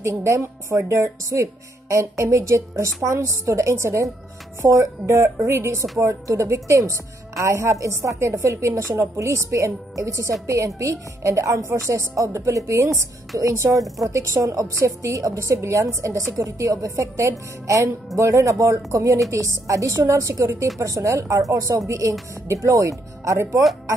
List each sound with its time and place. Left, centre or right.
0.0 s a woman's voice: right
15.0 s speech: right
16.3 s speech: right